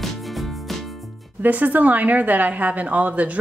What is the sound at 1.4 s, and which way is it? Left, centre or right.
A woman's voice, right.